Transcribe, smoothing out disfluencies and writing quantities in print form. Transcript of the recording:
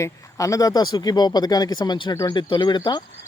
అన్నదాత సుఖీభవ పథకానికి సంబంధించినటువంటి తొలి విడత.